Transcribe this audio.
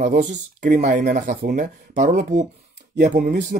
Να δώσεις, κρίμα είναι να χαθούνε, παρόλο που οι απομιμήσεις είναι.